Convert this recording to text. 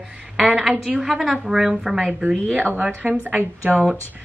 And I do have enough room for my booty. A lot of times I don't.